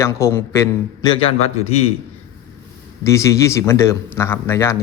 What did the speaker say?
ยังคงเป็นเลือกย่านวัดอยู่ที่ DC 20 เหมือนเดิมนะครับ ในย่านนี้